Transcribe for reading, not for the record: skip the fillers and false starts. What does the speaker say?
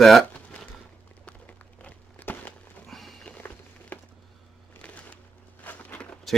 That.